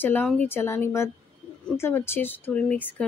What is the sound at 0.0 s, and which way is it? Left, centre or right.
Speech, centre.